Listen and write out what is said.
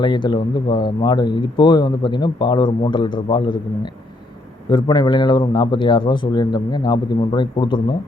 தலையத்தில் வந்து மாடு இப்போவே வந்து பார்த்திங்கன்னா பால் ஒரு 3.5 லிட்டர் பால் இருக்குதுங்க. விற்பனை விலை நிலவரம் 46 ரூபா சொல்லியிருந்தோம்ங்க. 43 ரூபாய்க்கு கொடுத்துருந்தோம்.